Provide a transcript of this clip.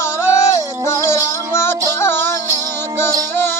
रे करम थाने करे।